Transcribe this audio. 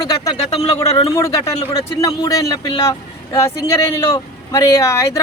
గతంలో కూడా 2-3 ఘటనలు కూడా చిన్న 3 ఏళ్ల పిల్ల సింగరేణిలో మరి.